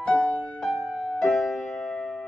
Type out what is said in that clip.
(no speech)